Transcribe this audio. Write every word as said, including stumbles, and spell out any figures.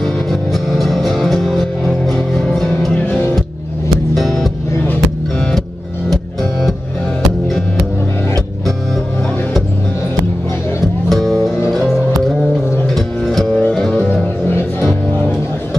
(no speech)